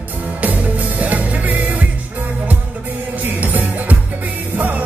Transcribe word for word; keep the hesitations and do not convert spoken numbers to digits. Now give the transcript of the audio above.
I can be rich like I want to be in gypsy. I can be poor.